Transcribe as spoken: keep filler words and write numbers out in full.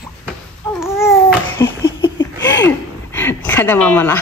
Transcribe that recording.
看到妈妈了。